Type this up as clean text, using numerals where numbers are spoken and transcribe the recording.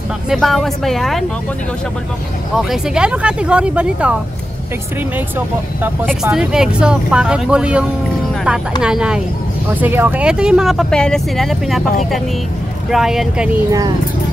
May bawas ba yan? Opo, negotiable po. Okay, sige. Anong category ba nito? Extreme EXO po. Tapos Extreme Exo, pocket bull yung tata nanay. O sige, okay. Ito yung mga papeles nila na pinapakita ni Brian kanina.